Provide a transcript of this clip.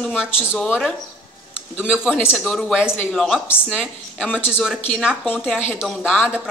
Uma tesoura do meu fornecedor Wesley Lopes, né? É uma tesoura que na ponta é arredondada para